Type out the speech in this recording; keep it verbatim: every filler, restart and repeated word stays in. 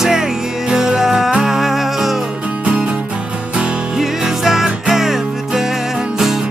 Say it aloud. Use that evidence.